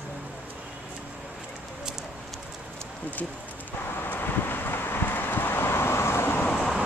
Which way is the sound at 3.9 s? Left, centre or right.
Left.